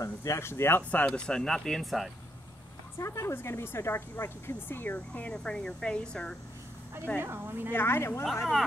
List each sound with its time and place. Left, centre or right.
0.0 s a woman's voice: left
1.0 s speech: centre
3.0 s a woman's voice: left
5.3 s speech: centre
7.2 s a woman's voice: right
7.7 s a woman's voice: left